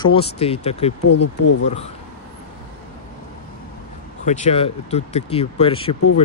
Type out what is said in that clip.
Шостий такий полуповерх. Хоча тут такі перші поверхи.